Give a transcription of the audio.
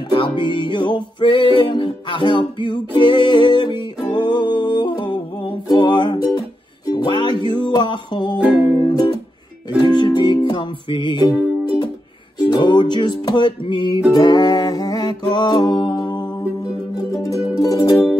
I'll be your friend, I'll help you carry on. For while you are home, you should be comfy. So just put me back on.